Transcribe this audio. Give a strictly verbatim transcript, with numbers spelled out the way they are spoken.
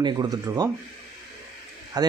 பண்ணி கொடுத்துட்ருக்கோம். அதே.